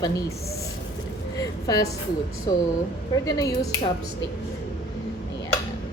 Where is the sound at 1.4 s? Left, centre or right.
Centre.